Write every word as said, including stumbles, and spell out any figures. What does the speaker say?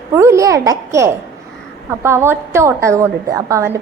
എപ്പോഴും ഇല്ല, ഇടയ്ക്കേ. അപ്പോൾ അവ ഒറ്റ ഓട്ടം അത് കൊണ്ടിട്ട്. അപ്പോൾ അവന്റെ.